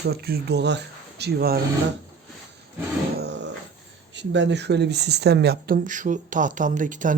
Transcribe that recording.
400 dolar civarında. Şimdi ben de şöyle bir sistem yaptım. Şu tahtamda iki tane.